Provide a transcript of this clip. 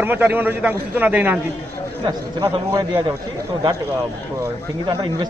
କର୍ମଚାରୀମାନେ ରହିଛି, ତାଙ୍କୁ ସୂଚନା ଦେଇନାହାନ୍ତି। ନା, ସୂଚନା ସବୁବେଳେ ଦିଆଯାଉଛି। So that thing is under.